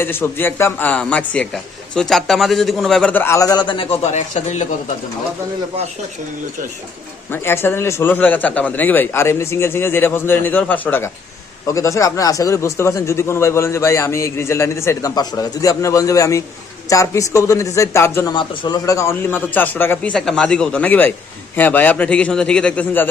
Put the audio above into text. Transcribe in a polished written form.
যে সবজি একটা, মাক্সি একটা। সো চারটা মাঝে যদি কোনো ব্যাপারে তার আলাদা আলাদা নেয় কত, আর একসাথে নিলে কত তার জন্য? আলাদা নিলে 500, একসাথে নিলে 400। মানে একসাথে নিলে 1600 টাকা চারটা মাঝে নাকি ভাই? আর এমনি সিঙ্গেল সিঙ্গেল যেটা পছন্দ করে নিতে পারো 500 টাকা। ওকে দর্শক, আপনারা আশা করি বুঝতে পারছেন। যদি কোনো ভাই বলেন যে ভাই আমি এই গ্রিজেলটা নিতে চাই, এটার দাম 500 টাকা। যদি আপনারা বলেন যে ভাই আমি 4 পিস কবুতর নিতে চাই, তার জন্য মাত্র 1600 টাকা, অনলি মাত্র 400 টাকা পিস একটা মাদি কবুতর নাকি ভাই? হ্যাঁ ভাই, আপনি ঠিকই শুনছেন, ঠিকই দেখতেছেন। যাদের।